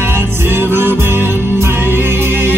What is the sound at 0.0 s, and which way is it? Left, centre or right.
Music, right.